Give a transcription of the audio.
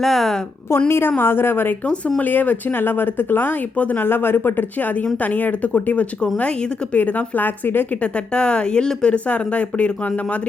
நல்லா பொன்னிறம் ஆகிற வரைக்கும் சிம்மிலேயே வச்சு நல்லா வறுத்துக்கலாம். இப்போது நல்லா வறுபட்டுருச்சு. அதையும் தனியாக எடுத்து கொட்டி வச்சுக்கோங்க. இதுக்கு பேர் தான் ஃப்ளாக்ஸீடு. கிட்டத்தட்ட எள்ளு பெருசாக இருந்தால் எப்படி இருக்கும் அந்த மாதிரி.